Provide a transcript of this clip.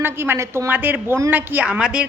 নাকি, মানে তোমাদের বোন নাকি আমাদের।